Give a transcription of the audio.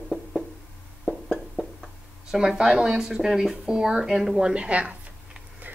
So my final answer is going to be 4 1/2.